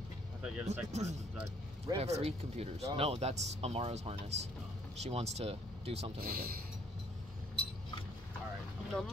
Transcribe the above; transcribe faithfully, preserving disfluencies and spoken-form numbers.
I thought you had a second harness inside. I have three computers. Go. No, that's Amara's harness. She wants to do something with it. All right.